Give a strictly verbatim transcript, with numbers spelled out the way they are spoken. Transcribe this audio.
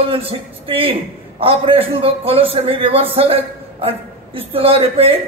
Sixteen, operation for colostomy reversal and fistula repair.